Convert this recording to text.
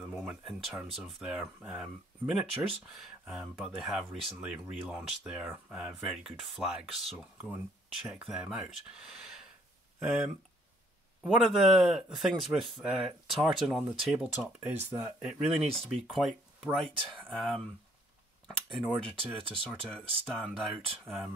The moment in terms of their miniatures, but they have recently relaunched their very good flags, so go and check them out. One of the things with tartan on the tabletop is that it really needs to be quite bright in order to sort of stand out.